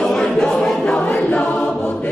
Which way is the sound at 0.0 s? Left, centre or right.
Centre.